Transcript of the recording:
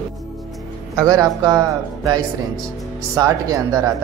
अगर आपका price range 60 के अंदर आता।